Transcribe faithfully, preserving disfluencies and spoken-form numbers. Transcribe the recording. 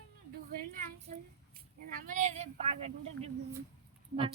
ডুবে না, আমাদের বাগানটা ডুবে।